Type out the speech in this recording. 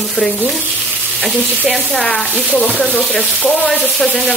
No franguinho, a gente tenta ir colocando outras coisas, fazendo.